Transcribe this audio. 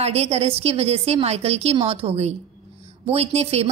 Cardiac arrest की वजह से माइकल की मौत हो गई। वो इतने फेमस।